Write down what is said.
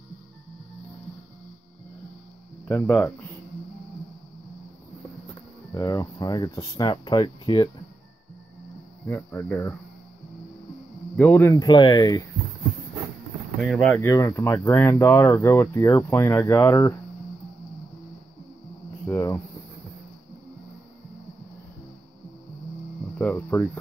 10 bucks. So I think it's a Snaptite kit. Yep, right there. Build and play. Thinking about giving it to my granddaughter or go with the airplane I got her. So, I thought that was pretty